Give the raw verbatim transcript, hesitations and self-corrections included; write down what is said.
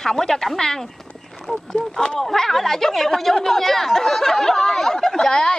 Không có cho Cẩm ăn. Ồ, phải hỏi lại chú nghiệp cô Dung đi nha. Cẩm ơi, trời ơi.